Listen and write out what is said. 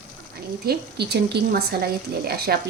आणि इथे kitchen king मसाला घेतलेले. असे आपले.